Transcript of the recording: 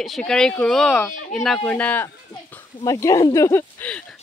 Shikari kuro, ena kurina maiki khan tu.